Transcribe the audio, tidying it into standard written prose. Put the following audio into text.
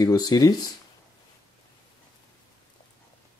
Series.